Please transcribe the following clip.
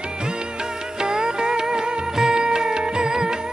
(no speech)